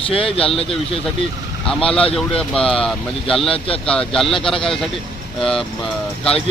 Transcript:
विषय जालन्याच्या विषयासाठी आम्हाला जेवढे म्हणजे जालन्याकरासाठी काळजी.